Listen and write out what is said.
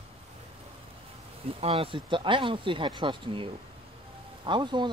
I honestly had trust in you. I was the one.